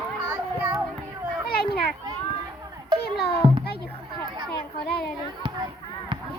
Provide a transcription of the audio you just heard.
ไม่เป็นไรมีนา ทีมเราใกล้จะแซงเขาได้แล้วดิ